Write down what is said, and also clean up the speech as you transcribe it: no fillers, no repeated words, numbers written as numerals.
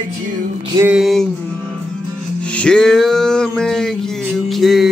You king. She'll make you king.